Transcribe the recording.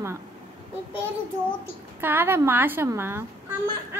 నీ పేరు జ్యోతి. కాదమ్మా, ఆశమ్మ. అమ్మ.